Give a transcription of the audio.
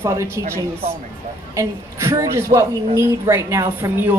Father teachings. And courage is what we need right now from you.